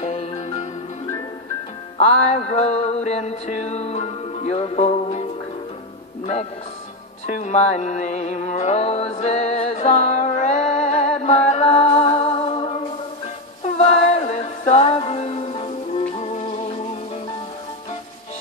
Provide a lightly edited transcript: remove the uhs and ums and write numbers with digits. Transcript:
I wrote into your book next to my name, roses are red, my love, violets are blue.